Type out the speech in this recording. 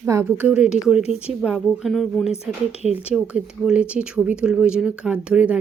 বাবুকেও ready করে দিয়েছি। বাবু ওখানে ওর বোনের সাথে খেলছে, ওকে বলেছি ছবি তুলবো, ওই জন্য কাঁধ ধরে দাঁড়িয়ে।